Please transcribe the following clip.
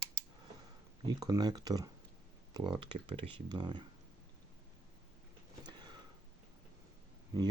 І конектор платки перехідної.